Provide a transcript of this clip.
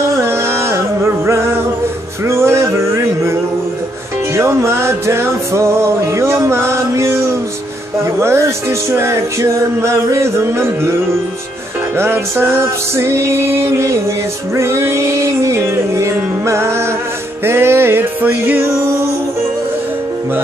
I'm around through every mood. You're my downfall, you're my muse, your worst distraction, my rhythm and blues. I stop singing, it's ringing in my head for you.